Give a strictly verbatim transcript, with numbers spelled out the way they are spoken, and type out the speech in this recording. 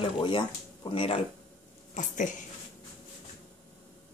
Le voy a poner al pastel.